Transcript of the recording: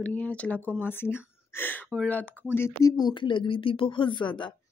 रही हैं चलाको मासियाँ। और रात को मुझे इतनी भूख लग रही थी बहुत ज़्यादा।